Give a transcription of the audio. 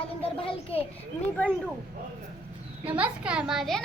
जालिंदर भालके, मी बंडू. नमस्कार, माझे.